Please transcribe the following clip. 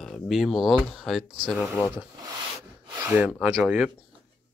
Bemalol xarid qilsanglar bo'ladi. Juda ham ajoyib.